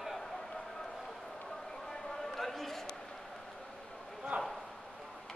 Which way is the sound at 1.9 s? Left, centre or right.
Centre.